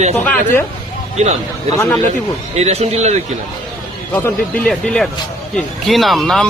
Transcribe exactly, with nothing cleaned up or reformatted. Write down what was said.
পোকা আছে। কি নাম? আমার নাম লতিফুল। এই রেশন ডিলারের কি নাম? রতন ডিলার ডিলার কি? কি নাম নাম?